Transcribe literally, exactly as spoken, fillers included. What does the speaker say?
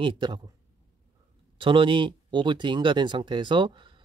있더라고. 전원이 오 볼트 인가된 상태에서.